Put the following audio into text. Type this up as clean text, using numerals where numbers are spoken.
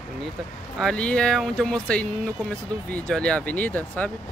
Bonita. Ali é onde eu mostrei no começo do vídeo, ali a avenida, sabe?